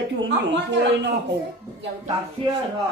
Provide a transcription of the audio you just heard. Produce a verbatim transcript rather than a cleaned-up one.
Chúng nhung tôi nó hổ. Ta phía.